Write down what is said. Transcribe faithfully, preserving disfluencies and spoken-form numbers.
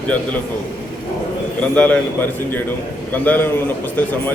విద్యార్థులకు గ్రంథాలయాలను పరిచయం చేయడం, గ్రంథాలయంలో ఉన్న పుస్తక సమాచారం.